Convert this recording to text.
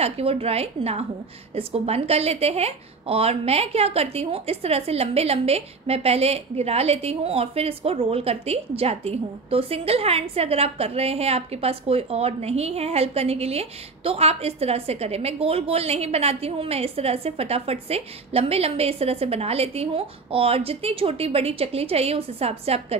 ताकि वो ड्राई ना हो। इसको बंद कर लेते हैं और मैं क्या करती हूँ, इस तरह से लंबे लंबे मैं पहले गिरा लेती हूँ और फिर इसको रोल करती जाती हूँ। तो सिंगल हैंड से अगर आप कर रहे हैं, आपके पास कोई और नहीं है हेल्प करने के लिए, तो आप इस तरह से करें। मैं गोल गोल नहीं बनाती हूँ, मैं इस तरह से फटाफट से लंबे लंबे इस तरह से बना लेती हूँ और जितनी छोटी बड़ी चकली चाहिए उस हिसाब से आप करें।